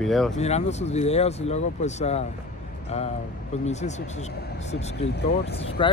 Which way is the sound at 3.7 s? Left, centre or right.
Left.